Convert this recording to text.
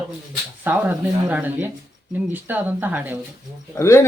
1500 ಹಾಡಲ್ಲಿ ನಿಮ್ಗೆ ಇಷ್ಟ ಆದಂತ ಹಾಡು ಯಾವುದು? ಅವೇನು.